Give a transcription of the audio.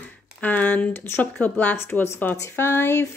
And the Tropical Blast was 45.